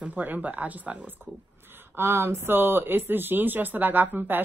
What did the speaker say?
Important, but I just thought it was cool. So it's this jeans dress that I got from Fashion.